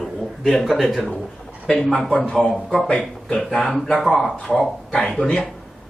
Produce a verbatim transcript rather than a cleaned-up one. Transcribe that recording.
เดือนก็เดือนฉลู เป็นมังกรทองก็ไปเกิดน้ำแล้วก็ท้อไก่ตัวเนี้ย